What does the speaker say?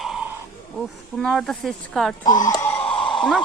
Of, bunlar da ses çıkartıyormuş. Bunlar.